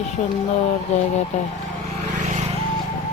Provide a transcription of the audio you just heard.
সুন্দর জায়গাটা।